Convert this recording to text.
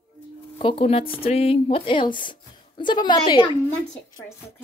Coconut string. What else? Unsa pa, ate? I gotta munch it first, okay?